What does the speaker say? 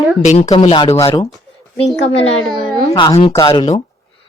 బింకములాడువారు, బింకములాడువారు, అహంకారులు.